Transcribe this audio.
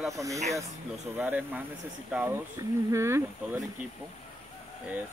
Las familias, los hogares más necesitados, con todo el equipo. Es